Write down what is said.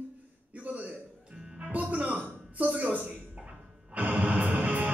いうことで、僕の卒業式。